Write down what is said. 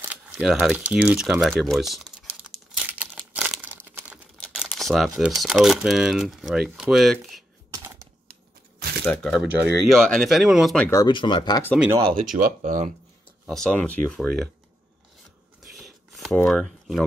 Gonna have a huge comeback here, boys. Slap this open right quick. Get that garbage out of here. Yo, and if anyone wants my garbage from my packs, let me know. I'll hit you up. I'll sell them to you for you. For, you know,